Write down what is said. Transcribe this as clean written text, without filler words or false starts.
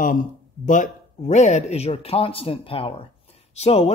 But red is your constant power. So what